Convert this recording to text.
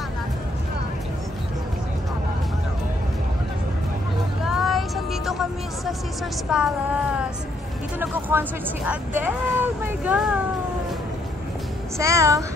Guys, andito kami sa Caesars Palace. Dito nagko-concert si Adele. My God! Sel!